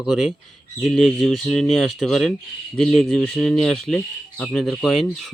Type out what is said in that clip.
করে দিল্লি এক্সিবিশনে নিয়ে আসতে পারেন। দিল্লি এক্সিবিশনে নিয়ে আসলে আপনাদের কয়েন।